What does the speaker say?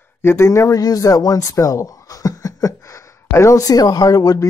Yet they never use that one spell. I don't see how hard it would be.